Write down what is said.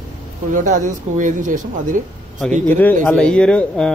ഉള്ളിലോട്ട് ആദ്യം സ്ക്രൂ ചെയ്തതിനു ശേഷം അതിൽ ഇത് അല്ല, ഈ ഒരു.